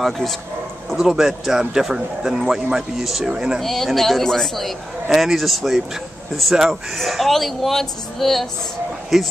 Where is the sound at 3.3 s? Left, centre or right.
Centre.